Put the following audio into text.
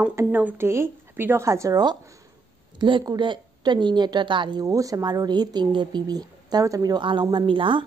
အနှုတ်တွေပြီးတော့ခါကျတော့လွယ်ကူတဲ့တွက်နည်းနဲ့တွက်တာတွေကိုဆရာမတို့တွေသင်ခဲ့ပြီးပြီ။သားတို့သမီးတို့အားလုံးမှတ်မိလား။